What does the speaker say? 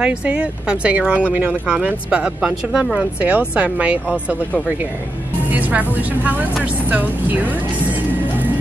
How you say it? If I'm saying it wrong, let me know in the comments, but a bunch of them are on sale, so I might also look over here. These Revolution palettes are so cute.